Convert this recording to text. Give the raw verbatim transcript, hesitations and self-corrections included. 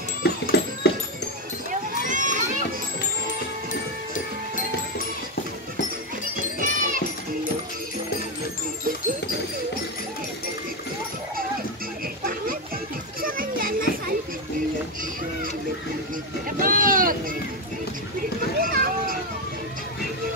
Epot!